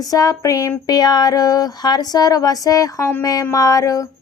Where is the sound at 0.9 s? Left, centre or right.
Left.